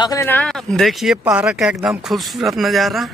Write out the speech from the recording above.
देखिए पार्क का एकदम खूबसूरत नज़ारा।